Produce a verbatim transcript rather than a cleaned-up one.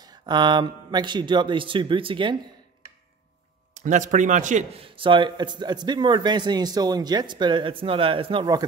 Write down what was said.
Um, make sure you do up these two boots again. And that's pretty much it. So it's, it's a bit more advanced than installing jets, but it's not a, it's not rocket.